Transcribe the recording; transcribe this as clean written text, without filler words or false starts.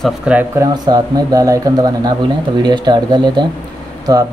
Subscribe करें और साथ में बेल आइकन दबाना ना भूलें। तो वीडियो स्टार्ट कर लेते हैं। तो आप।